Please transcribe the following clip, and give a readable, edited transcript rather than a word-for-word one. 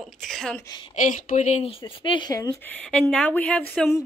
Come up with any suspicions. And now we have some.